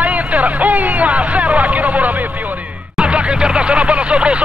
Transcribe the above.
Inter, 1-0 aqui no Morumbi, Fiore. Ataque Internacional, bola sobrou.